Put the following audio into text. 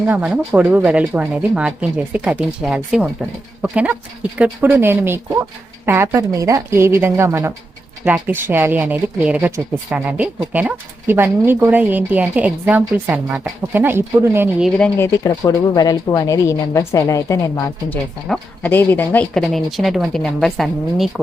మనం పొడవు వెడల్పు అనేది మార్కింగ్ చేసి కటింగ్ చేయాల్సి ఉంటుంది. ఓకేనా? ఇప్పుడు నేను మీకు పేపర్ మీద ఏ విధంగా మనం ప్రాక్టీస్ చేయాలి అనేది క్లియర్గా చూపిస్తానండి. ఓకేనా? ఇవన్నీ కూడా ఏంటి అంటే ఎగ్జాంపుల్స్ అనమాట. ఓకేనా? ఇప్పుడు నేను ఏ విధంగా అయితే ఇక్కడ పొడవు వెడల్పు అనేది ఈ నెంబర్స్ ఎలా అయితే నేను మార్కింగ్ చేశానో అదే విధంగా ఇక్కడ నేను ఇచ్చినటువంటి నెంబర్స్ అన్నీ